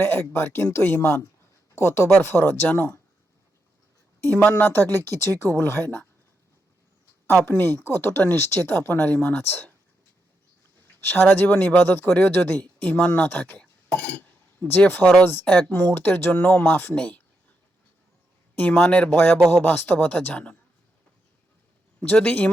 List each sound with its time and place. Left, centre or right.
0.0 s speech: left
4.4 s speech: left
7.3 s speech: left
10.8 s speech: left
15.4 s speech: centre
16.0 s speech: left
18.5 s speech: left
19.1 s speech: left
22.0 s speech: left